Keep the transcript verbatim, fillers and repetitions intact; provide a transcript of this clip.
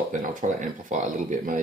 Then I'll try to amplify a little bit maybe.